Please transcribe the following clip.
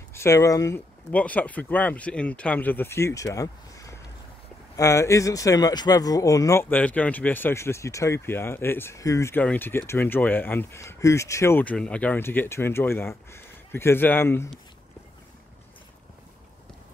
So what's up for grabs in terms of the future isn't so much whether or not there's going to be a socialist utopia, it's who's going to get to enjoy it and whose children are going to get to enjoy that. Because